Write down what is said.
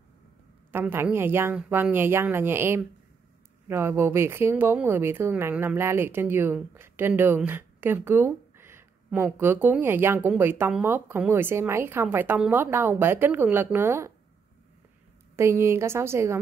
Tông thẳng nhà dân, vâng, nhà dân là nhà em. Rồi vụ việc khiến 4 người bị thương nặng nằm la liệt trên đường kêu cứu. Một cửa cuốn nhà dân cũng bị tông móp, khoảng 10 xe máy, không phải tông móp đâu, bể kính cường lực nữa. Tuy nhiên có 6 xe.